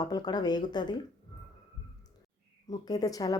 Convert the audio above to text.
లోపల కూడా వేగుతుంది. ముక్క అయితే చాలా.